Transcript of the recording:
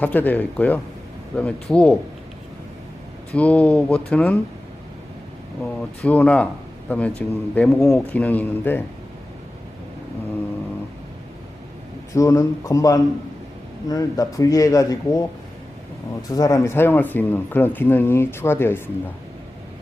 탑재되어 있고요. 그 다음에 듀오 버튼은 듀오나 그 다음에 지금 네모공호 기능이 있는데 듀오는 건반을 다 분리해 가지고 두 사람이 사용할 수 있는 그런 기능이 추가되어 있습니다.